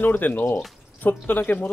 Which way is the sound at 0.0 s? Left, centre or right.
Left.